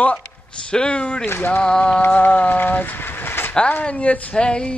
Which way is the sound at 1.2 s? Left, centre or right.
Left.